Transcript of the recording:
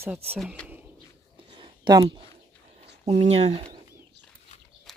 Там у меня.